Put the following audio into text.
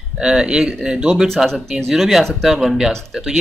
एक दो बिट्स आ सकती हैं, 0 भी आ सकता है और 1 भी आ सकता है। तो ये।